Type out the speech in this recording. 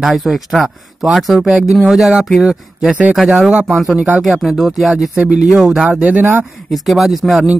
250 extra, तो 800 रुपया एक दिन में हो जाएगा। फिर जैसे 1000 होगा 500 निकाल के अपने दोस्त यार जिससे भी लिए हो उधार दे देना। इसके बाद इसमें अर्निंग।